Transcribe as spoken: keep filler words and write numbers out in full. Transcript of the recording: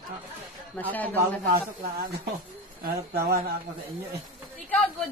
Masyadong Ako, bago pasok lang ako. Natawa na ako sa inyo eh. Ikaw, good.